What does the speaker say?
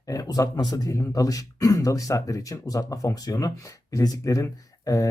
Uzatması diyelim, dalış saatleri için uzatma fonksiyonu bileziklerin.